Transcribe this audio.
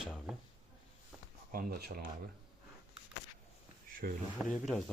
Abi. Kapağını da açalım abi. Şöyle. Buraya biraz daha.